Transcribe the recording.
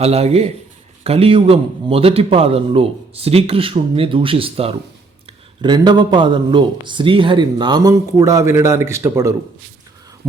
అలాగే కలియుగం మొదటి పాదంలో శ్రీకృష్ణుడిని దూషిస్తారు. రెండవ పాదంలో శ్రీహరి నామం కూడా వినడానికి ఇష్టపడరు.